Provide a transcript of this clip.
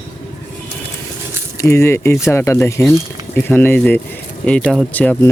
এই যে এই চারাটা দেখেন, এখানে এই যে এইটা হচ্ছে আপনার।